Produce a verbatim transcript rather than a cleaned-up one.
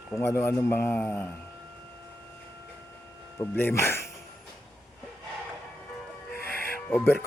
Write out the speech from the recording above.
Kung ano-ano mga problema. Over.